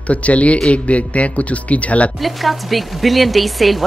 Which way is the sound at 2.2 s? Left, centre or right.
Centre.